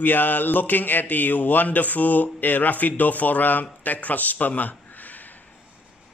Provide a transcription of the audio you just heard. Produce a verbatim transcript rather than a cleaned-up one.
We are looking at the wonderful Rhaphidophora tetrasperma.